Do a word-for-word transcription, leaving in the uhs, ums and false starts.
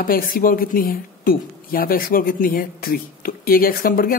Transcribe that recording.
पे एक्स की पावर कितनी है टू, यहाँ पे एक्स की पावर कितनी है थ्री, तो एक एक्स कम बढ़ गया।